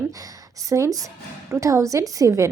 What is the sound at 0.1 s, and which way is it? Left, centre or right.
A woman's voice, right.